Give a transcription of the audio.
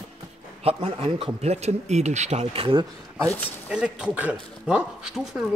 Hat man einen kompletten Edelstahlgrill als Elektrogrill. Ja, stufenlos.